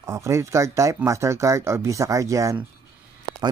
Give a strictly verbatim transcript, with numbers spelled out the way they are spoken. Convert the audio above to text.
O, credit card type, Mastercard or Visa card yan. Pag